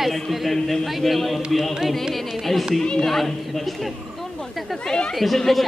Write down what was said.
I'd like to thank them as well on behalf of ICYM Bajpe. तशेंच.